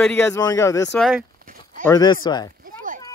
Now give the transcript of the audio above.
Where do you guys want to go? This way or this way? This way.